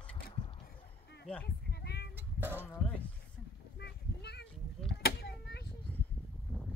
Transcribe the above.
بیا.